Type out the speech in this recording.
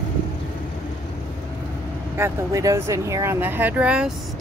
Got the widows in here on the headrest.